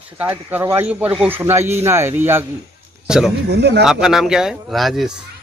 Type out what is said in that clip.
शिकायत करवाई पर कोई सुनाई ही ना है रिया की। चलो, आपका नाम क्या है? राजेश।